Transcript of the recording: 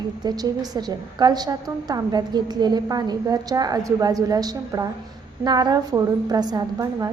साहित्याचे विसर्जन. कलशातून तांब्यात घेतलेले पाणी घरच्या आजूबाजूला शिंपडा. नारळ फोडून प्रसाद बनवा.